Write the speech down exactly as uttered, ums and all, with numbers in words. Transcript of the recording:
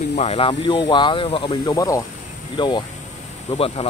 Mình mải làm video quá, vợ mình đâu mất rồi, đi đâu rồi? Vớ vẩn thằng.